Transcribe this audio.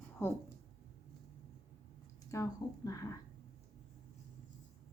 6 96 นะคะ